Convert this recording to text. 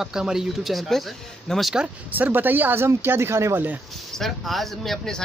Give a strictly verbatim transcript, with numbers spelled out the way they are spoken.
आपका हमारे YouTube channel पे। नमस्कार सर, बताइए आज हम क्या दिखाने वाले हैं? सर आज मैं अपने।